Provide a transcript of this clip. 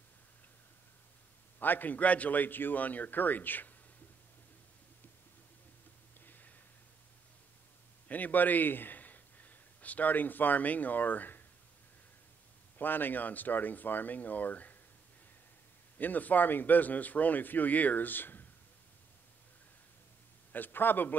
I congratulate you on your courage. Anybody starting farming or planning on starting farming or in the farming business for only a few years has probably